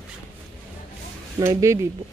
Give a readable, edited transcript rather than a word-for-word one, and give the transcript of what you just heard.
My baby.